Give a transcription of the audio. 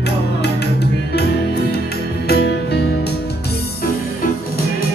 (no speech)